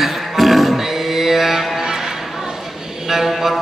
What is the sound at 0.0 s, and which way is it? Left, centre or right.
Music, centre.